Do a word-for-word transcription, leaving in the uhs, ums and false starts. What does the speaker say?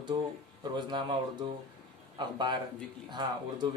उर्दू रोज़नामा, उर्दू अखबार, हाँ, उर्दू।